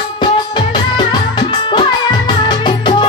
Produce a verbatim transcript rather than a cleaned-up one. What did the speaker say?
পেলাম। কয়াল আমি।